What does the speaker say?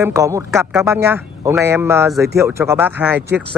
Em có một cặp các bác nhá. Hôm nay em giới thiệu cho các bác hai chiếc xe.